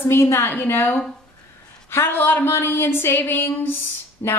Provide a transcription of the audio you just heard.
Mean that, you know, had a lot of money in savings. Now